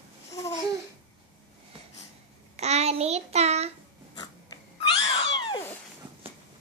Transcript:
Kak Anita.